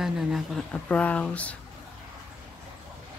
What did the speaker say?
And have a browse.